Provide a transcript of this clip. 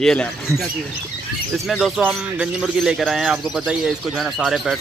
ये लें। इसमें दोस्तों हम गंजी मुर्गी लेकर आए हैं, आपको पता ही है इसको जो है ना सारे पेट्स।